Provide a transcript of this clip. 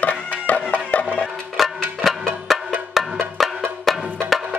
(no speech)